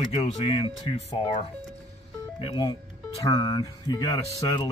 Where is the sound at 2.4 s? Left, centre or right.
Centre.